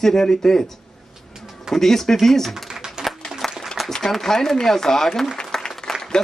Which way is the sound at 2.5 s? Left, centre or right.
Centre.